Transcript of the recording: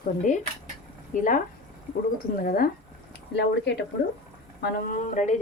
ఇలా ఉడుకుతుంది కదా, ఇలా ఉడికేటప్పుడు మనం రెడీ.